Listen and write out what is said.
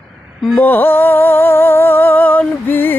মন।